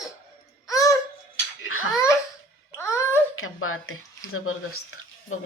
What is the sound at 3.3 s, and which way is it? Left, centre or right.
Speech, left.